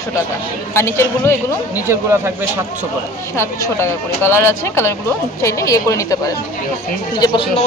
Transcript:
টাকা। আর নিচেরগুলো, এগুলো? নিচেরগুলো থাকবে 700 করে। 700 টাকা করে। কালার আছে, কালারগুলো চাইলে ইয়ে করে নিতে পারেন নিজের পছন্দ।